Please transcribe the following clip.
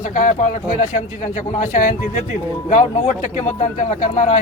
काय पालट होईल अशी आमची त्यांच्याकडून आशा आहे आणि ते देतील. गाव 90% मतदान त्यांना करणार आहे.